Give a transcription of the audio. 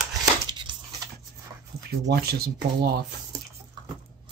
Hope your watch doesn't fall off.